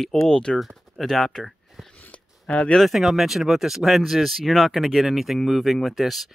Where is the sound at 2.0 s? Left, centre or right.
Left.